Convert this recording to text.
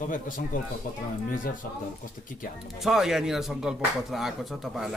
तपाईँहरूको सङ्कल्प पत्रमा मेजर शब्दहरू कस्तो के के हाल्नु छ? यहाँनिर सङ्कल्प पत्र आएको छ, तपाईँहरूलाई।